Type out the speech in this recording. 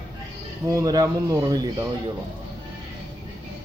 3 gram 300 milli കേട്ടോ, നോക്കിയോളൂ.